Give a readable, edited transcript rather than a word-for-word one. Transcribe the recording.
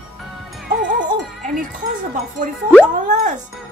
Oh, and it costs about $44.